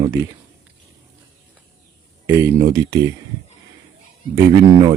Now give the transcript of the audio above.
নদী। এই নদীতে বিভিন্ন